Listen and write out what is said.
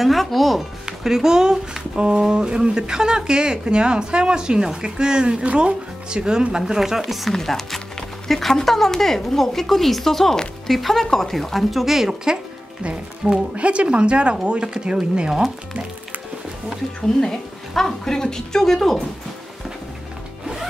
가능하고 그리고 여러분들 편하게 그냥 사용할 수 있는 어깨끈으로 지금 만들어져 있습니다. 되게 간단한데 뭔가 어깨끈이 있어서 되게 편할 것 같아요. 안쪽에 이렇게 네, 뭐 해짐 방지하라고 이렇게 되어 있네요. 네. 되게 좋네. 아, 그리고 뒤쪽에도.